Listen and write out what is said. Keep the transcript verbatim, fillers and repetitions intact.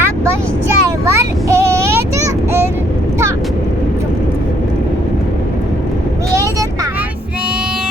Bus driver age ఎంత? మీ age ఎంత?